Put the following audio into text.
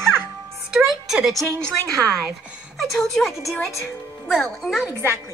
Straight to the changeling hive. I told you I could do it. Well, not exactly.